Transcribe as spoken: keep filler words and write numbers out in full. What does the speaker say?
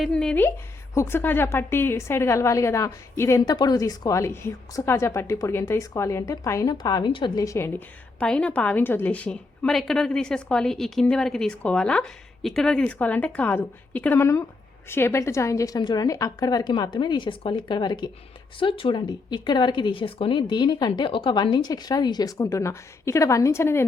అనేది హుక్స్ కాజా పట్టి సైడ్ కలవాలి కదా. ఇది ఎంత పొడుగు తీసుకోవాలి? హుక్స్ కాజా పట్టి పొడుగు ఎంత తీసుకోవాలి అంటే పైన పావించి వదిలేసేయండి. పైన పావించి వదిలేసి మరి ఎక్కడి వరకు తీసేసుకోవాలి? ఈ కింది వరకు తీసుకోవాలా, ఇక్కడ వరకు తీసుకోవాలంటే కాదు. ఇక్కడ మనం shape belt join చేసినాం చూడండి, అక్కడి వరకు మాత్రమే తీసేసుకోవాలి, ఇక్కడ వరకు. సో చూడండి, ఇక్కడ వరకు తీసేసుకొని దీనికంటే ఒక one inch extra తీసేసుకుంటున్నా. ఇక్కడ వన్ ఇంచ్ అనేది.